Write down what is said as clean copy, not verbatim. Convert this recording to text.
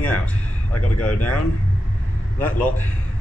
Out. I got to go down that lot.